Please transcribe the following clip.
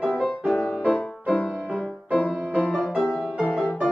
(no speech)